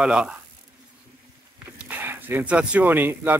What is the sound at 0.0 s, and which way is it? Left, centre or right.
Speech, centre.